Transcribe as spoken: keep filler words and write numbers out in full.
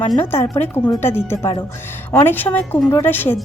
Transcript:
তারপরে কুমড়োটা দিতে পারো। অনেক সময় কুমড়োটা সেদ্ধ।